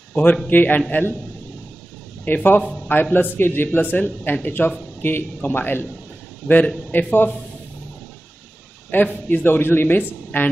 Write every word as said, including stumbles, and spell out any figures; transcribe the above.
over K and L, f of I plus k, j plus L and h of k comma L, where f of f is the original image and.